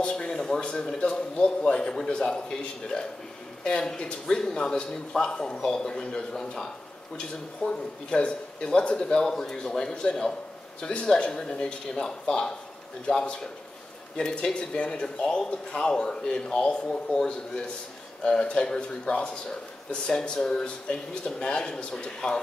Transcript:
Screen and immersive, and it doesn't look like a Windows application today. And it's written on this new platform called the Windows Runtime, which is important because it lets a developer use a language they know. So this is actually written in HTML5 and JavaScript. Yet it takes advantage of all of the power in all four cores of this Tegra 3 processor, the sensors, and you can just imagine the sorts of powerful